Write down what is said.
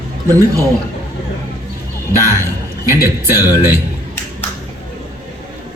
มันไม่พออะ ได้ งั้นเดี๋ยวเจอเลย